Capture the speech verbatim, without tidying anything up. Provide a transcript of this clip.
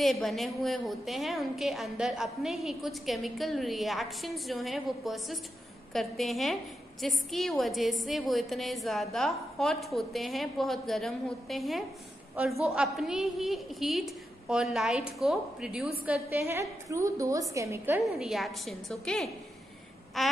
बने हुए होते हैं। उनके अंदर अपने ही कुछ केमिकल रिएक्शंस जो हैं वो परसिस्ट करते हैं, जिसकी वजह से वो इतने ज़्यादा हॉट होते हैं, बहुत गर्म होते हैं और वो अपनी ही हीट और लाइट को प्रोड्यूस करते हैं through those chemical reactions. Okay.